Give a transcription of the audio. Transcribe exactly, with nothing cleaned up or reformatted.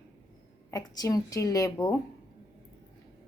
এক চিমটি লেবু।